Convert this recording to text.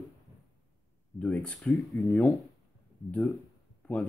2 exclu, union 2, point.